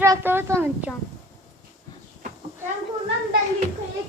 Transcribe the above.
Traktörü tanıtacağım. Sen kullan, ben de yukarıya.